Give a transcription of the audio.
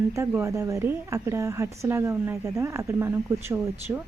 అంతా గోదావరి. అక్కడ హట్స్ లాగా ఉన్నాయి కదా, అక్కడ మనం కూర్చోవచ్చు.